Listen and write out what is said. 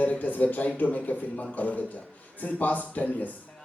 Directors were trying to make a film on Koragajja since past 10 years.